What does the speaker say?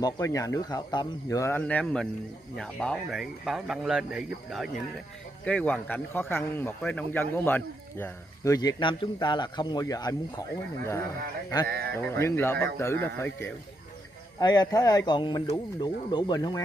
Một cái nhà nước hảo tâm nhờ anh em mình nhà báo để báo đăng lên để giúp đỡ những cái hoàn cảnh khó khăn một cái nông dân của mình. Dạ. Người Việt Nam chúng ta là không bao giờ ai muốn khổ hết. Dạ. Hả? Nhưng lỡ bất tử nó phải chịu. Ê Thế ơi, còn mình đủ bình không em?